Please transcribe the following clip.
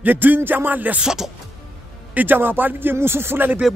I ye diŋ jamaa le soto. I jamaa baalu bi jee, musu fula le be i